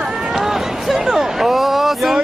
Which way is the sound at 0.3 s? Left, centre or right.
Centre.